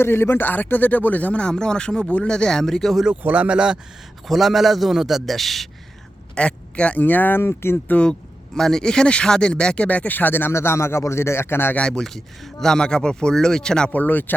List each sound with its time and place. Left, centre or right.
0.0 s speech: left; by 3.0 s centre
3.2 s speech: right
4.3 s a man's voice: centre
6.3 s a man's voice: left
7.0 s speech: left
8.5 s speech: centre; by 10.5 s left
10.5 s speech: left
11.8 s speech: centre
13.9 s speech: left